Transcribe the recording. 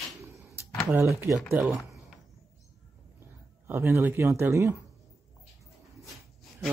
Olha ela aqui, a tela. Tá vendo ela aqui, uma telinha?